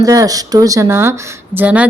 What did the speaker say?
ಅಂದರೆ ಅಷ್ಟು ಜನ ಜನ.